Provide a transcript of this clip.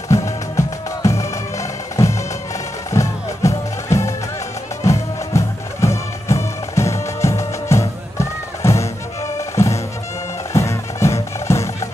(no speech)